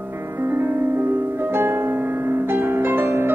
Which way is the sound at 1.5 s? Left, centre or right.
Right.